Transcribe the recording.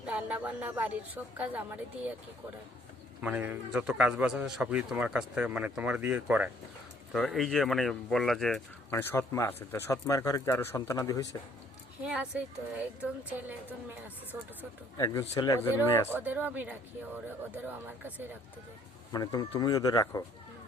রান্না বান্না বাড়ির সব কাজ আমারে দিয়ে কি করায়। মানে যত কাজ বাজ আছে সবই তোমার কাছ থেকে মানে তোমার দিয়ে করায়। তো এই যে মানে বললা যে মানে সৎমা আছে, তো সৎমার ঘরে কি আরো সন্তানাদি হয়েছে? হ্যাঁ আছেই তো, একজন ছেলে একজন মেয়ে আছে, ছোট ছোট। একজন ছেলে একজন মেয়ে আছে। ওদেরও আমি রাখি, ওদেরও আমার কাছেই রাখতে দেয়। মানে তুমি ওদের রাখো।